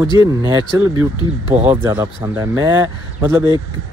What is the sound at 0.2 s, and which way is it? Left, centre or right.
Speech, centre.